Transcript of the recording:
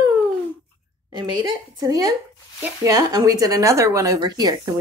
I made it to the end? Yep. Yeah, and we did another one over here. Can we